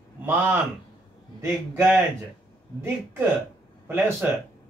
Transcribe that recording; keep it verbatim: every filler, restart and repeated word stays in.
Maan, దిగ్గజ్, దిక్ plus.